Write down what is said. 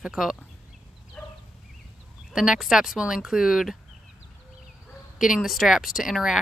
Difficult. The next steps will include getting the straps to interact.